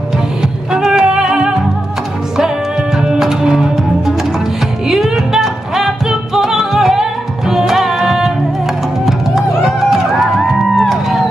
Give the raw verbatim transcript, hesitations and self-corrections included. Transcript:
Roxanne, you don't have to put on the red light.